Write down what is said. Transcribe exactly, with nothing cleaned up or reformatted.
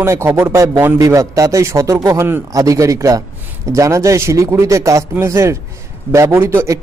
খবর পায় বন বিভাগ, তাতেই সতর্ক হন আধিকারিকরা। জানা যায়, শিলিগুড়িতে কাস্টমসের ব্যবহৃত একটি।